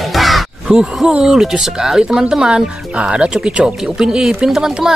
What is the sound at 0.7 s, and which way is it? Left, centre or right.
Speech, centre.